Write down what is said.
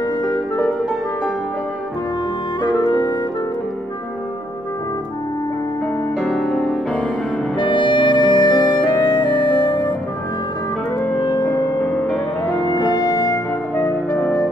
(no speech)